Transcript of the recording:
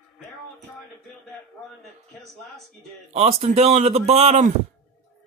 They're all trying to build that run that Keselowski did. Austin Dillon to the bottom.